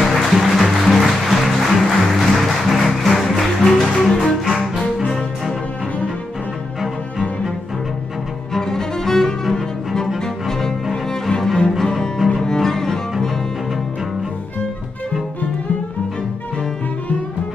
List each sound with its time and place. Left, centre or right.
0.0 s music: centre
4.5 s cello: centre
6.8 s cello: centre
8.5 s cello: centre